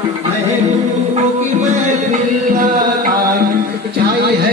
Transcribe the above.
महबूबों की महफिल लगाई, छाई है।